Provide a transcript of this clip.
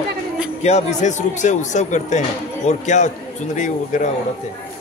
क्या विशेष रूप से उत्सव करते हैं और क्या चुनरी वगैरह ओढ़ाते हैं?